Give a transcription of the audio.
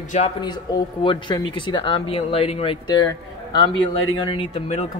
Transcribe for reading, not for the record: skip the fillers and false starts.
Japanese oak wood trim. You can see the ambient lighting right there. Ambient lighting underneath the middle.